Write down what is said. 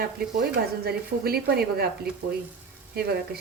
आपली पोळी भाजून झाली, फुगली पण आहे बघा आपली पोळी. हे बघा कशी.